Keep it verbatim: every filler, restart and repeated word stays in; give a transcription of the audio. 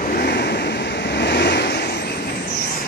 (no speech)